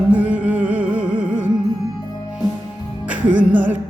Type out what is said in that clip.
그날.